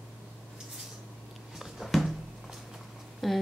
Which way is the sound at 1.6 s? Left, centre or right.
Centre.